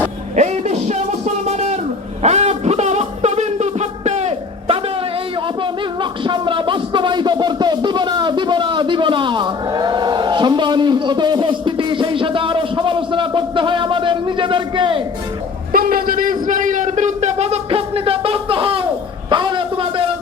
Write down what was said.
এই বিশ্বের মুসলমানের এক ফোঁটা রক্তবিন্দু থাকতে তাদের এই অপনীল নকশা আমরা বাস্তবায়িত করতে দিব না, দিব না, দিব না। সম্মানিত উপস্থিতি, সেই সাথে আরো সমালোচনা করতে হয় আমাদের নিজেদেরকে। তোমরা যদি ইসরায়েলের বিরুদ্ধে পদক্ষেপ নিতে ব্যর্থ হও, তাহলে তোমাদের